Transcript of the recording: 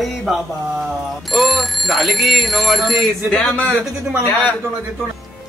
बाबा. ओ, झाले की 9:38. द्या मग. देतो की तुम्हाला. द्या. देतो ना, देतो ना.